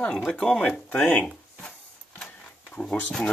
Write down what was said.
On, let go of my thing. Grossness.